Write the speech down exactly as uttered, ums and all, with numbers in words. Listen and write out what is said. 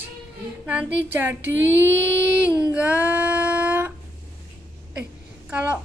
Nanti jadi enggak. Eh, kalau.